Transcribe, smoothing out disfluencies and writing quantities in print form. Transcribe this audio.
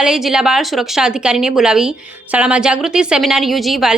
જિલ્લા બાળ સુરક્ષા અધિકારીને બોલાવી શાળામાં જાગૃતિ સેમિનાર યોજી.